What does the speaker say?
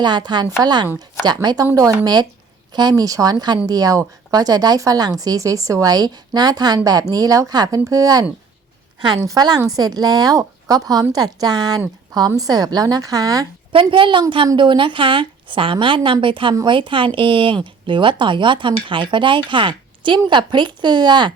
ลาทานฝรั่งจะไม่ต้องโดนเม็ด แค่มีช้อนคันเดียว ก็จะได้ฝรั่งสีสวยๆ น่าทานแบบนี้แล้วค่ะเพื่อนๆ หั่นฝรั่งเสร็จแล้วก็พร้อมจัดจาน พร้อมเสิร์ฟแล้วนะคะ เพื่อนๆลองทำดูนะคะ สามารถนำไปทำไว้ทานเอง หรือว่าต่อยอดทำขายก็ได้ค่ะ จิ้มกับพริกเกลือ